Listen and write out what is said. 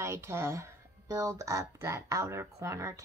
Try to build up that outer corner.